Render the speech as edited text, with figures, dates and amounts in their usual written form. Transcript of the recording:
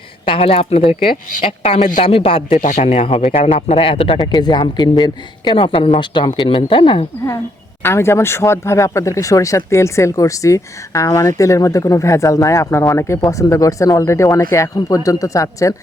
তাহলে আপনাদেরকে একটা আমের দামই বাদ দিয়ে টাকা নেওয়া হবে, কারণ আপনারা এত টাকা কেজি আম কিনবেন কেন, আপনারা নষ্ট আম কিনবেন, তাই না? হ্যাঁ। আমি যেমন সৎভাবে আপনাদেরকে সরিষার তেল সেল করছি, মানে তেলের মধ্যে কোনো ভেজাল নাই, আপনারা অনেকেই পছন্দ করছেন, অলরেডি অনেকে এখন পর্যন্ত চাচ্ছেন।